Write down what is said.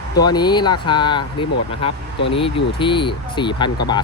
ตัวนี้ราคารีโมทนะครับ ตัวนี้อยู่ที่ 4,000 กว่าบาท